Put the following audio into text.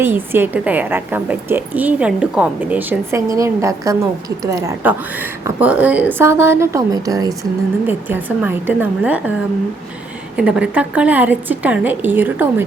Easy ആയിട്ട് തയ്യാറാക്കാൻ പറ്റിയ ഈ രണ്ട് കോമ്പിനേഷൻസ് എങ്ങനെ ഉണ്ടാക്കാൻ നോക്കിയിട്ട് വരാം കേട്ടോ. അപ്പോൾ സാധാരണ ടൊമാറ്റോ റൈസിൽ നിന്നും വ്യത്യാസമായിട്ട് നമ്മൾ എന്താ പറയുക, തക്കാളി അരച്ചിട്ടാണ് ഈ ഒരു ടൊമാറ്റോ.